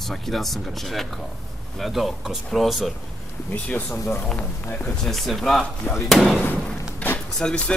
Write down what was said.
Svaki dan sam ga čekao, gledao kroz prozor. Mislio sam da ono, nekad će se vrati, ali nije. I sad bi sve